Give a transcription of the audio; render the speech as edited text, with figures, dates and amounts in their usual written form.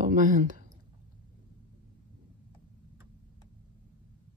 Hold my hand.